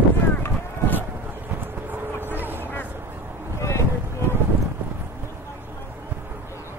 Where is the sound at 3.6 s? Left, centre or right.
Left.